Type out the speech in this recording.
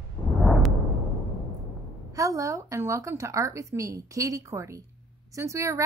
Hello and welcome to Art with me, Katie Korte. Since we are